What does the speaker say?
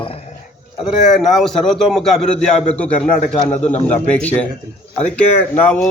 ಆದರೆ ನಾವು ಸರ್ವತೋಮುಖ ಅಭಿವೃದ್ಧಿ ಆಗಬೇಕು ಕರ್ನಾಟಕ ಅನ್ನೋದು ನಮ್ಮದು ಅಪೇಕ್ಷೆ. ಅದಕ್ಕೆ ನಾವು.